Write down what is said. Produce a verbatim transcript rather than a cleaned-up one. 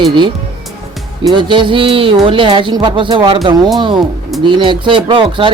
ఇది ఇది వచ్చేసి ఓన్లీ హ్యాచింగ్ పర్పసే వాడతాము. దీని ఎగ్స్ ఎప్పుడో ఒకసారి.